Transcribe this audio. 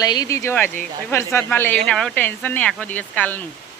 લઈ લીધી જો આજે. કોઈ વરસાદમાં લેવીને આપણે ટેન્શન નહીં આખો દિવસ કાલનું.